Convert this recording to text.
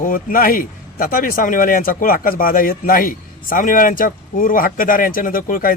होत नाही. तथापि सामनेवाले यांचा कुळ हक्कास बाधा येत नाही. सामनेवाल्यांच्या पूर्व हक्कदार यांच्या नंतर कुळ कायदा.